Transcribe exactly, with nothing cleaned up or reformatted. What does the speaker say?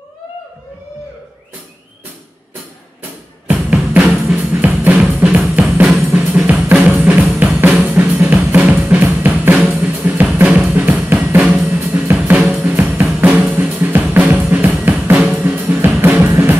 (no speech)